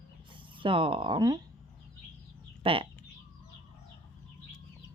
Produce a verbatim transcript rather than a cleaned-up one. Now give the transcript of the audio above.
สอง แปด